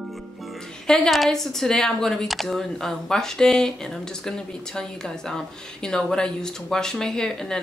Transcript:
Hey guys, so today I'm going to be doing a wash day, and I'm just going to be telling you guys you know, what I use to wash my hair, and then